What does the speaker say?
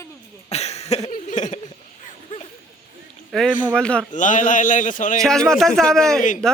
এই মোবাইল ধর। লাই লাই লাই। শেষ মাথায় যাবে। ধর।